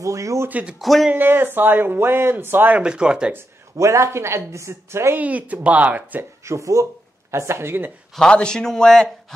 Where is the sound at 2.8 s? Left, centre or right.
Centre.